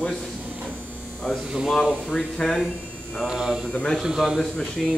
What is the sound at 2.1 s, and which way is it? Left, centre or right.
Speech, centre.